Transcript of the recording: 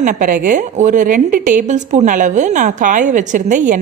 பிறகு ஒரு 2 table spoon அளவு நான் காய வச்சுருந்த எண்ணெய்.